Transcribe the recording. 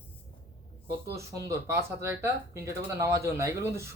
কত সুন্দর 5 হাতের একটা প্রিন্টের মধ্যে নামাজ না, এগুলো কিন্তু।